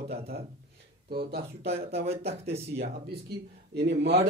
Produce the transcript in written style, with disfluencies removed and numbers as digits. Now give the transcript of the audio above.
होता था, तो तथ तवे तख्त सियाह। अब इसकी यानी मॉडर्न।